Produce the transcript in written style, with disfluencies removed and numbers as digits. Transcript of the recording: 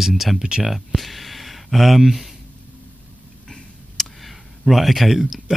In temperature. Right, okay.